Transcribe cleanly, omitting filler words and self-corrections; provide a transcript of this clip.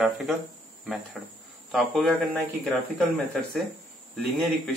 Graphical method. तो आपको क्या करना है कि ग्राफिकल मेथड से लीनियर इक्वेशन।